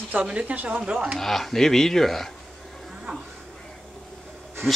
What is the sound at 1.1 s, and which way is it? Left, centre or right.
Speech, centre.